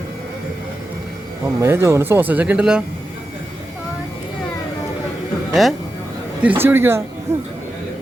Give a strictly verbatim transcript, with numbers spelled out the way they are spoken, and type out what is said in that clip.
അമ്മയെ, ജോന് സോസേജ് ഒക്കെ ഉണ്ടല്ലോ. ഏ, തിരിച്ചു പിടിക്കടാ.